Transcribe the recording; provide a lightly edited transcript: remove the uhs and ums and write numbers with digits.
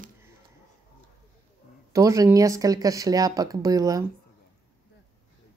Тоже несколько шляпок было.